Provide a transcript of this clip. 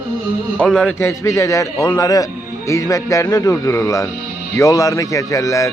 Onları tespit eder, onları hizmetlerini durdururlar. Yollarını keserler.